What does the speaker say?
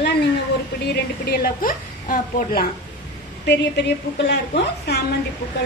நீங்கள் ஒரு பிடி ரெண்டு பிடி அளவுக்கு போடலாம். பெரிய பெரிய பூக்களாக இருக்கும். சாமந்தி பூக்கள்.